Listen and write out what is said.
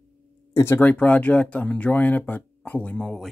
It's a great project. I'm enjoying it, but holy moly.